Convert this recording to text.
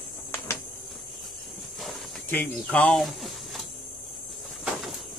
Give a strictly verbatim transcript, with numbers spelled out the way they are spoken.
To keep them calm.